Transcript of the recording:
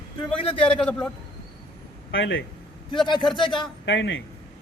तुम्ही बघितलं 13 एकरचा प्लॉट? पाहिलंय. तिचा काय खर्च आहे का? काही नाही.